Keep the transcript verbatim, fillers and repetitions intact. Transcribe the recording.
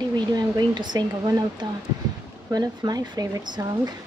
Video I'm going to sing one of the one of my favorite song.